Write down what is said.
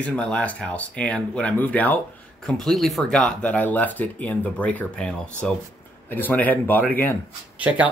In my last house, and when I moved out, completely forgot that I left it in the breaker panel. So I just went ahead and bought it again. Check out.